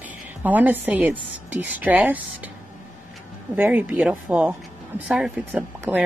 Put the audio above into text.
I want to say it's distressed. Very beautiful. I'm sorry if it's a glare.